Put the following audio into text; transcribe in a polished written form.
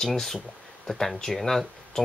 金属的感觉。那中。